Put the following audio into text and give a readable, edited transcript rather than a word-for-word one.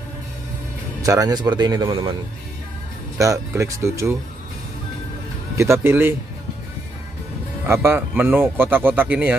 Caranya seperti ini teman-teman. Kita klik setuju. Kita pilih apa menu kotak-kotak ini ya.